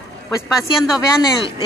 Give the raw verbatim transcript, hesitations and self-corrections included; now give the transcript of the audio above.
Pues paseando, vean el,